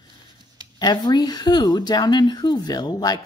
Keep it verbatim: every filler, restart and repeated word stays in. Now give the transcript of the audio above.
Every Who down in Whoville liked